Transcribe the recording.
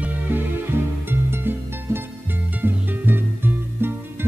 (no speech)